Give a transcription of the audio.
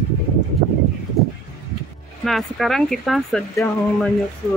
Nah, sekarang kita sedang menyusuri.